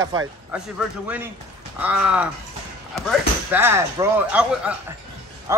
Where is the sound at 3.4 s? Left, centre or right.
Centre.